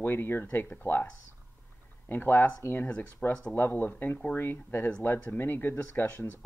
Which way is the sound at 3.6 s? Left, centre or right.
Left.